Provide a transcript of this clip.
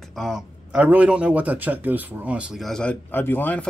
I really don't know what that check goes for, honestly, guys. I'd be lying if